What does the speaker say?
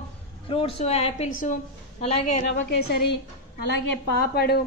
Fruits, apples, అలాగే రవ్వ కేసరి, అలాగే పాపడు.